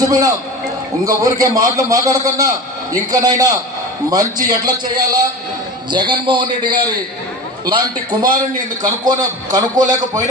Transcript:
ఇంకా ఊరికే మాటలు మాట్లాడకన్నా ఇంకనైనా మంచి ఎట్లా చేయాలా, జగన్మోహన్ రెడ్డి గారి లాంటి కుమారుణ్ణి కనుక్కోలేకపోయినా.